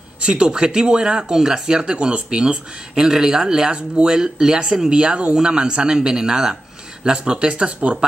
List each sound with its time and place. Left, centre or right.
0.2 s speech: centre